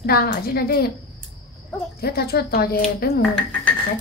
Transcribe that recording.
Đa mà chứ đây đi. Thế ta cho tao về bé mù.